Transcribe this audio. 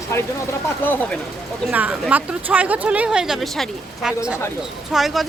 শাড়ির জন্য অতটা পাতলাও হবে না। না, মাত্র 6 গজ হলেই হয়ে যাবে শাড়ি। আচ্ছা, 6 গজ।